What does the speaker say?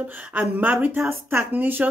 and marital stagnation.